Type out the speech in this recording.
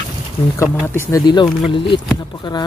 May kamatis na dilaw na maliliit. Napakarami.